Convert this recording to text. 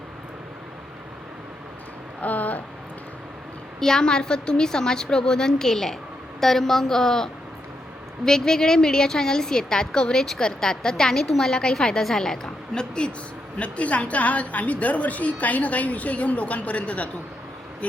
यामार्फत तुम्ही समाज प्रबोधन केलं आहे, तर मग वेगवेगळे मीडिया चॅनल्स येतात, कव्हरेज करतात, तर त्याने तुम्हाला काही फायदा झाला आहे का? नक्कीच, नक्कीच. आमचा हा आम्ही दरवर्षी काही ना काही विषय घेऊन लोकांपर्यंत जातो.